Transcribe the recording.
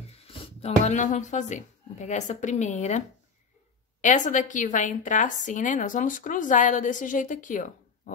Então, agora nós vamos fazer. Vamos pegar essa primeira. Essa daqui vai entrar assim, né? Nós vamos cruzar ela desse jeito aqui, ó.